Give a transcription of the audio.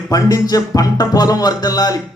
పండించే పంట పొలం వర్ధిల్లాలి.